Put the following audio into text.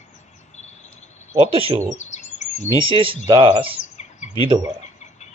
অথচ মিসেস দাস বিধবা।